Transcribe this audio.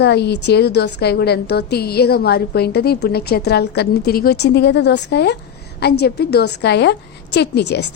ఈ చేదు దోసకాయ కూడా ఎంతో తీయగా మారిపోయి ఉంటుంది. పుణ్యక్షేత్రాలకు అన్నీ తిరిగి వచ్చింది కదా దోసకాయ అని చెప్పి దోసకాయ చట్నీ చేస్తాం.